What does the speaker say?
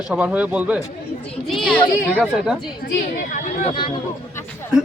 সবার হয়ে বলবে? ঠিক আছে, এটা ঠিক আছে, তুমি বলো।